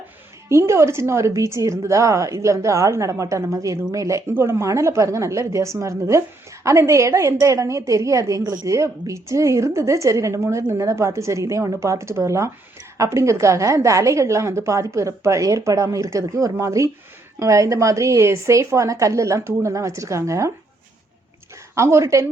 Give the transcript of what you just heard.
இங்கே ஒரு சின்ன ஒரு பீச்சு இருந்ததா, இதில் வந்து ஆள் நடமாட்டம் அந்த மாதிரி எதுவுமே இல்லை. இங்கே உள்ள மணலை பாருங்கள், நல்ல வித்தியாசமாக இருந்தது. ஆனால் இந்த இடம் எந்த இடம்னே தெரியாது எங்களுக்கு. பீச்சு இருந்தது, சரி 2-3 பேர் நின்னதை பார்த்து சரி இதே ஒன்று பார்த்துட்டு போயிடலாம் அப்படிங்கிறதுக்காக இந்த அலைகள்லாம் வந்து பாதிப்பு ஏற்படாமல் இருக்கிறதுக்கு ஒரு மாதிரி இந்த மாதிரி சேஃபான கல்லெல்லாம் தூணெல்லாம் வச்சுருக்காங்க. அங்கே ஒரு 10